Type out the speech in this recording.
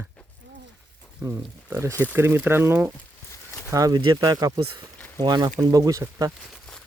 तर शेतकरी मित्रांनो, हा विजेता कापूस वाण आपण बघू शकता.